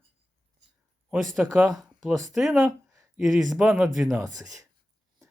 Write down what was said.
Ось така пластина і різьба на 12.